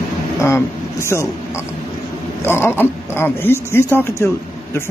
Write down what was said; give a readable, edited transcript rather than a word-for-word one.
He's talking to the